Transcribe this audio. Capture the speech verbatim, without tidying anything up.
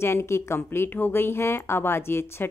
Design की complete हो गई हैं। अब आज ये छठ।